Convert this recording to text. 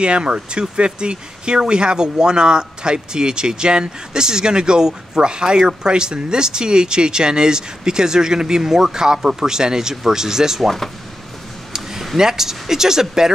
Or a 250. Here we have a 1/0 type THHN. This is going to go for a higher price than this THHN is because there's going to be more copper percentage versus this one. Next, it's just a better